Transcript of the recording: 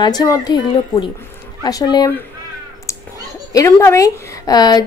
মাঝে মধ্যে এগুলো করি। আসলে এরমভাবেই।